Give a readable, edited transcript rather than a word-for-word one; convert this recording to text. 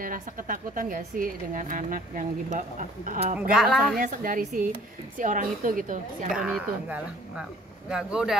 Rasa ketakutan nggak sih dengan anak yang dibawa Enggak lah. Dari si orang itu gitu, si Antoni itu? Enggak lah, enggak. Gue udah.